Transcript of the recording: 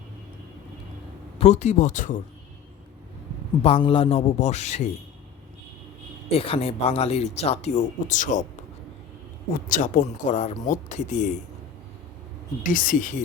প্রতি বছর বাংলা নববর্ষে এখানে বাঙালির জাতীয় উৎসব উদযাপন করার মধ্যে দিয়ে ডিসি হিল।